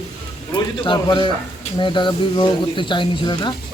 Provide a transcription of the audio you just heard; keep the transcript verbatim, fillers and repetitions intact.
তারপরে মেয়েটাকে বিবাহ করতে চায়নি ছেলেটা।